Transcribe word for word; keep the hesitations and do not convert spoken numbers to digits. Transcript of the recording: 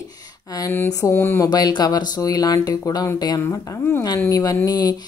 And phone, mobile covers ఇలాంటివి కూడా ఉంటాయి అన్నమాట. అండ్ ఇవన్నీ.